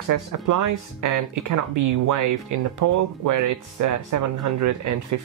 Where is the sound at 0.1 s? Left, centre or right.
Right.